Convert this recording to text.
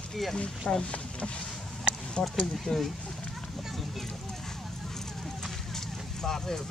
គៀង តាមគាត់ឃើញជើង។